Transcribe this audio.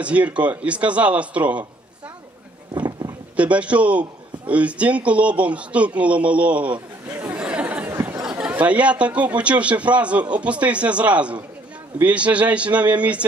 Гірко і сказала строго. Тебе що, в стінку лобом стукнуло малого? Та я таку, почувши фразу, опустився зразу. Більше женщинам я місця.